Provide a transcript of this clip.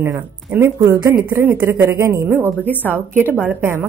මේ පුරුද්ද නිතර නිතර කර ගැනීමෙන් ඔබගේ සෞඛ්‍යයට බලපෑමක්.